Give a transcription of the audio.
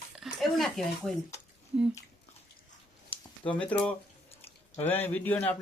એવું ના કહેવાય કોઈને. તો મિત્રો, હવે અહીં વિડીયોને આપણે.